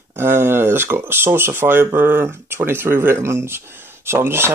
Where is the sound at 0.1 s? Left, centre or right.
Right.